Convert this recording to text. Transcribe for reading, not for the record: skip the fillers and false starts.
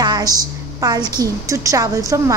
Dash Palki to travel from